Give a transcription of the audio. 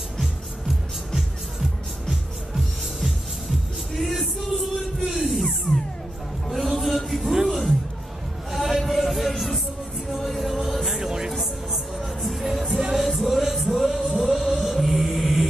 Est-ce que vous aurez plus? Allez, on un petit coup. Allez, pour la faire, je vous sens. Let's go, let's go, let's go.